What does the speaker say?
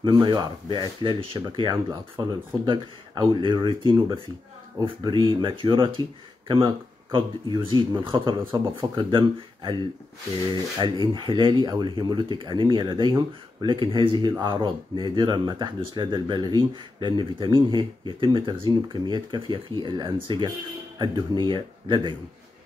مما يعرف باعتلال الشبكية عند الأطفال الخدج أو ال retinopathy of prematurity. كما قد يزيد من خطر الإصابة بفقر الدم الانحلالي أو ال hemolytic anemia لديهم، ولكن هذه الأعراض نادرا ما تحدث لدى البالغين لأن فيتامين ه يتم تخزينه بكميات كافية في الأنسجة الدهنية لديهم.